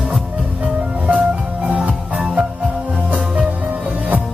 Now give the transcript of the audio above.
(no speech)